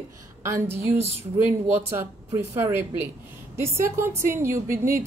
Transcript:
and use rainwater preferably. The second thing you'll be need.